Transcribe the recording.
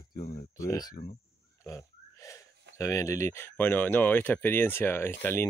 Cuestiones de precio, ¿no? Claro. Está bien, Lili. Bueno, no, esta experiencia, esta linda.